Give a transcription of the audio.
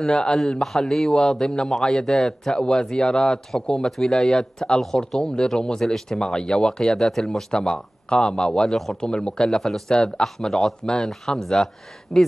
المحلي وضمن معايدات وزيارات حكومة ولاية الخرطوم للرموز الاجتماعية وقيادات المجتمع، قام والي الخرطوم المكلف الأستاذ أحمد عثمان حمزة.